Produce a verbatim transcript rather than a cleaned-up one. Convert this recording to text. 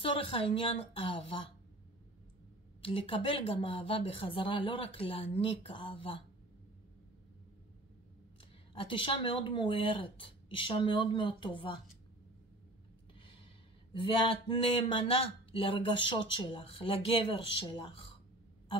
לצורך העניין אהבה. לקבל גם אהבה בחזרה, לא רק להעניק אהבה. את אישה מאוד מוארת, אישה מאוד מאוד טובה. ואת נאמנה לרגשות שלך, לגבר שלך.